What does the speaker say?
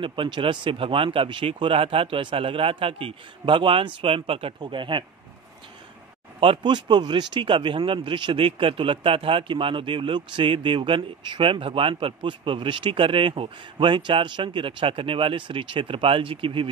पंचरस से भगवान का अभिषेक हो रहा था तो ऐसा लग रहा था कि भगवान स्वयं प्रकट हो गए हैं। और पुष्प वृष्टि का विहंगम दृश्य देखकर तो लगता था कि मानो देवलोक से देवगण स्वयं भगवान पर पुष्प वृष्टि कर रहे हो। वहीं चार शंख की रक्षा करने वाले श्री क्षेत्रपाल जी की भी।